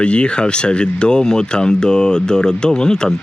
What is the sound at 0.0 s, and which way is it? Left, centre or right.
Speech, left.